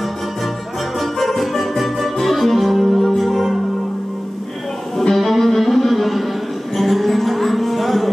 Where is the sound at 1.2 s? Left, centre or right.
Centre.